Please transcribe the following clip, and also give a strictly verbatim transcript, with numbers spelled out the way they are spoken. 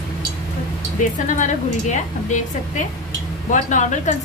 बेसन हमारा घुल गया है, हम देख सकते हैं बहुत नॉर्मल।